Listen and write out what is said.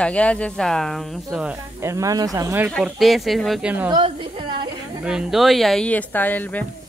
Gracias a nuestro hermano Samuel Cortés, fue el que nos brindó y ahí está él, ve.